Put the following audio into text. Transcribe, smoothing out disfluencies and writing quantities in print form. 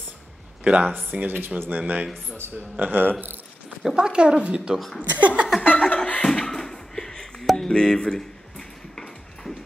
Gracinha, gente, meus nenéns. Aham. Eu paquero, Vitor. Livre.